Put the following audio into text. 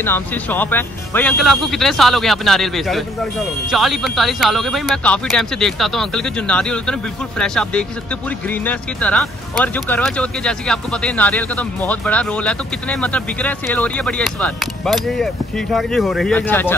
नाम से शॉप है। भाई अंकल आपको कितने साल हो गए यहाँ पे नारियल बेचते हुए? 40-45 साल हो गए। 40-45 साल हो गए। भाई मैं काफी टाइम से देखता था अंकल के जो नारियल होते हैं ना बिल्कुल फ्रेश, आप देख ही सकते हो पूरी ग्रीननेस की तरह। और जो करवा चौथ के जैसे कि आपको पता है नारियल का तो बहुत बड़ा रोल है, तो कितने मतलब बिक रहे हैं, सेल हो रही है बढ़िया इस बार? बस ये ठीक ठाक जी हो रही है। अच्छा।